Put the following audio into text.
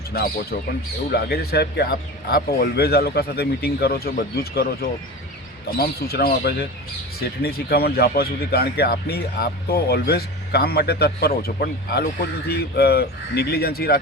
સૂચના આપો છો, પણ એવું લાગે છે સાહેબ કે આપ ઓલવેઝ આ લોકો સાથે મિટિંગ કરો છો, બધું જ કરો છો, તમામ સૂચનાઓ આપે છે, શેઠની શિખામણ ઝાપા સુધી, કારણ કે આપ તો ઓલવેઝ કામ માટે તત્પર હો છો, પણ આ લોકો જ નથી નિગ્લિજન્સી.